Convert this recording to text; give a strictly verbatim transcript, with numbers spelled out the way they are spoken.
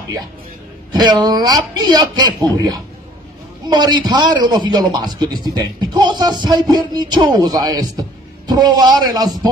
Che rabbia, che furia! Maritare uno figliolo maschio di sti tempi, cosa assai perniciosa est! Trovare la sposa.